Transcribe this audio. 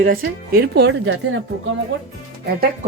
গেছে। এরপর যাতে না পোকামাকড় অ্যাটাক।